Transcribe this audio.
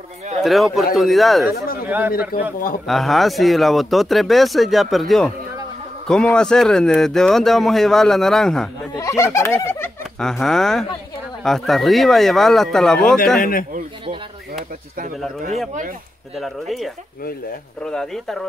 Tres oportunidades. Ajá, si la botó tres veces ya perdió. ¿Cómo va a ser, René? ¿De dónde vamos a llevar la naranja? Desde Chile parece. Ajá. Hasta arriba, llevarla hasta la boca. Desde la rodilla, pues. Desde la rodilla. Muy lejos. Rodadita, rodadita.